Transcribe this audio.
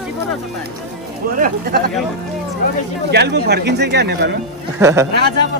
ग्याल्बो फर्किन्छ क्या नेपालमा? राजा।